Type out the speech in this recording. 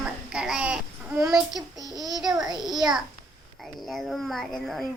മക്കളെ, അമ്മൂമ്മയ്ക്ക് തീരെ വയ്യ. വല്ലതും മരുന്നുണ്ട്.